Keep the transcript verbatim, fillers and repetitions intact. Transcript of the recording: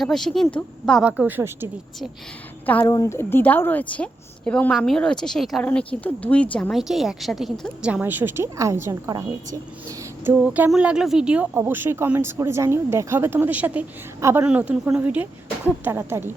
পাশাপাশি কিন্তু বাবাকেও ষষ্ঠী দিচ্ছে, কারণ দিদাও রয়েছে এবং মামিও রয়েছে, সেই কারণে কিন্তু দুই জামাইকেই একসাথে কিন্তু জামাই ষষ্ঠীর আয়োজন করা হয়েছে। তো কেমন লাগলো ভিডিও অবশ্যই কমেন্টস করে জানিও। দেখা হবে তোমাদের সাথে আবারও নতুন কোনো ভিডিও খুব তাড়াতাড়ি।